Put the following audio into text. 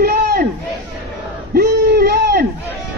Want! We want!